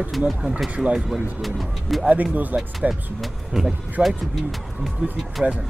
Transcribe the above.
To not contextualize what is going on. You're adding those like steps, you know, like try to be completely present.